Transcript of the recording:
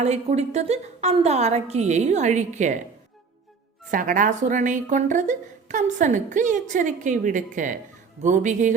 குடித்தது அந்த அரக்கியை அழிக்க. சகடாசுரனை கொன்றது கம்சனுக்கு எச்சரிக்கை விடுக்க. கோபிகைகள்.